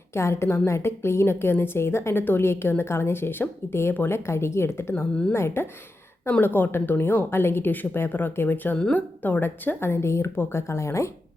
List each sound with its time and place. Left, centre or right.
0.1 s a woman's voice: left